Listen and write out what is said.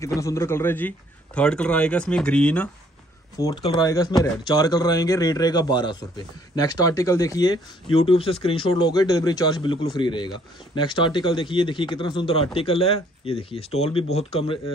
कितना सुंदर कलर है जी। थर्ड कलर आएगा इसमें green, fourth colour आएगा इसमें रेड। चार कलर आएंगे, रेट रहेगा 1200 रुपये। नेक्स्ट आर्टिकल देखिए, यूट्यूब से स्क्रीनशॉट लोगे, डिलीवरी चार्ज बिल्कुल फ्री रहेगा। नेक्स्ट आर्टिकल देखिए, देखिए कितना सुंदर आर्टिकल है। ये देखिए स्टॉल भी बहुत कम।